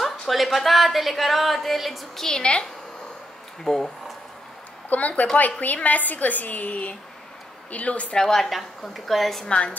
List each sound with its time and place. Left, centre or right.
0.0 s speech: centre
3.6 s speech: centre
4.8 s a woman's voice: left
8.2 s speech: centre
9.5 s speech: left